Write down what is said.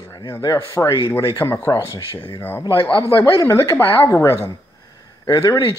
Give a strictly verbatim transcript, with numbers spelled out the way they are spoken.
You know, they're afraid when they come across and shit. You know, I'm like, I was like, wait a minute, look at my algorithm. Are there any